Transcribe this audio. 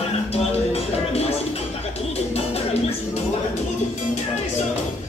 Apaga tudo, apaga a luz, apaga tudo.